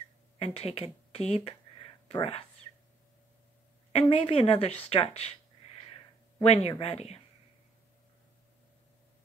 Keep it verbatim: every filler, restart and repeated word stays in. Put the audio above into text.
and take a deep breath. And maybe another stretch when you're ready.